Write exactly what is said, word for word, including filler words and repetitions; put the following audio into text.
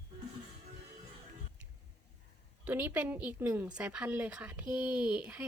ตัวนี้เป็นอีกหนึ่งสายพันธุ์เลยค่ะที่ให้